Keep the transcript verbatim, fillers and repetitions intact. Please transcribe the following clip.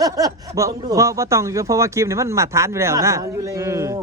บ่บ่บ่ต้องเพราะว่าคลิปนี่มันมาตรฐานอยู่แล้วนะ มาตรฐานอยู่แล้ว